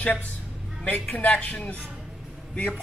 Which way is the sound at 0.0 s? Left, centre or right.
Left.